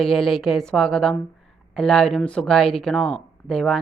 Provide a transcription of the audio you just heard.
ലേക്ക് സ്വാഗതം. എല്ലാവരും സുഖമായിരിക്കണോ? ദൈവാ.